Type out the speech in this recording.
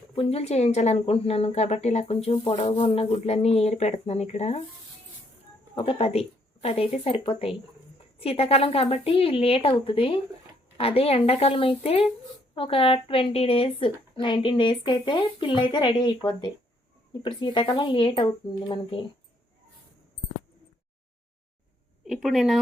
పుంజులు చేయించాలనుకుంటున్నాను కాబట్టి ఇలా కొంచెం పొడవుగా ఉన్న గుడ్లన్నీ ఏరి పెడుతున్నాను. ఇక్కడ ఒక 10 అయితే సరిపోతాయి. శీతాకాలం కాబట్టి లేట్ అవుతుంది. అదే ఎండాకాలం అయితే ఒక 20 డేస్ 19 డేస్కి అయితే పిల్ల అయితే రెడీ అయిపోద్ది. ఇప్పుడు శీతాకాలం లేట్ అవుతుంది మనకి. ఇప్పుడు నేను.